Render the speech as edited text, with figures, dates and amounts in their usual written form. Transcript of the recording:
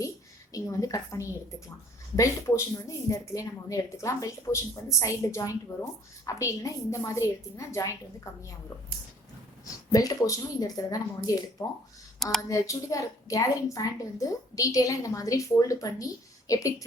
நீங்கள் வந்து கட் பண்ணி எடுத்துக்கலாம். பெல்ட் போர்ஷன் வந்து இந்த இடத்துலயே நம்ம வந்து எடுத்துக்கலாம். பெல்ட் போர்ஷனுக்கு வந்து சைடில் ஜாயிண்ட் வரும். அப்படி இல்லைன்னா இந்த மாதிரி எடுத்திங்கன்னா ஜாயிண்ட் வந்து கம்மியாக வரும். பெல்ட் போர்ஷனும் இந்த இடத்துல தான் நம்ம வந்து எடுப்போம். அந்த சுடிதார் கேதரிங் பேண்ட் வந்து டீட்டெயிலாக இந்த மாதிரி ஃபோல்டு பண்ணி எப்படி